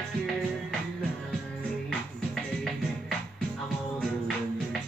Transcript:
In the night, baby. I wanna love you.